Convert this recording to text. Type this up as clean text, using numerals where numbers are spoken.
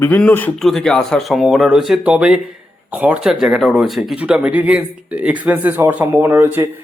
বিভিন্ন সূত্র থেকে আসার সম্ভাবনা রয়েছে। তবে খরচার জায়গাটাও রয়েছে, কিছুটা মেডিকেল এক্সপেন্সেস হওয়ার সম্ভাবনা রয়েছে।